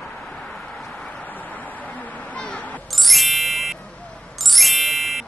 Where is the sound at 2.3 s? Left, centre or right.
Centre.